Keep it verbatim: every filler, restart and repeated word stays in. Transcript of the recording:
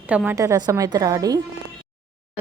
టమాటా రసం అయితే రెడీ.